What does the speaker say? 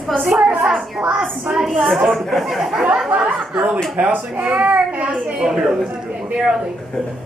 Where's a plus, buddy? Barely passing? Barely. Oh, here, this is a good one. Barely.